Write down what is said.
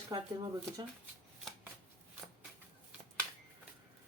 Kartlarıma bakacağım.